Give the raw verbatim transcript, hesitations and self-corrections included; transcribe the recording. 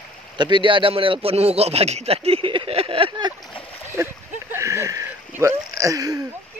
Tapi dia ada menelponmu kok pagi tadi. Mungkin.